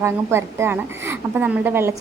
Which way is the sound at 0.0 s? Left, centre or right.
Centre.